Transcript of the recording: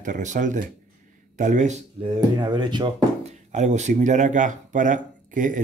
Este resalte, tal vez le deberían haber hecho algo similar acá para que